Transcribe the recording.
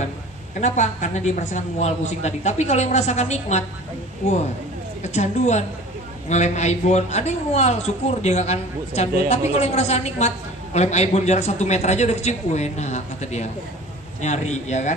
Kenapa? Karena dia merasakan mual pusing tadi. Tapi kalau yang merasakan nikmat, wah, kecanduan. Ngelem Aibon, ada yang mual, syukur dia nggak akan kecanduan. Tapi kalau yang merasakan nikmat, ngelem Aibon jarak 1 meter aja udah kecil, wah enak kata dia. Nyari, ya kan?